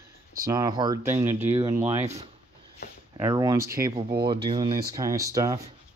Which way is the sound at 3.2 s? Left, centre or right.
Centre.